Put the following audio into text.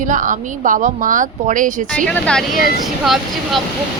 আমি বাবা মা পরে এসেছি। এখানে দাঁড়িয়ে আছি, ভাবছি ভাববো।